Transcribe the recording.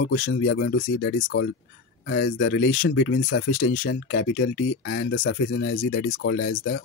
Questions we are going to see, that is called as the relation between surface tension capital T and the surface energy, that is called as the